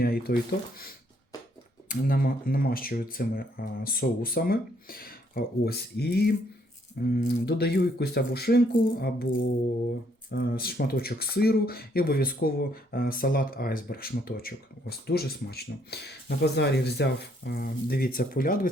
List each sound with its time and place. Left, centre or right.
0.0 s speech: left
1.9 s speech: left